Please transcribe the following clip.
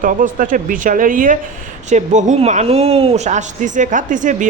অবস্থা, সে বিশাল এরিয়ে, সে বহু মানুষ আসতিছে, খাতিছে।